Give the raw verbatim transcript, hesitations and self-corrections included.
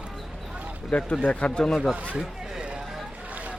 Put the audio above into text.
এটা একটু দেখার জন্য যাচ্ছি।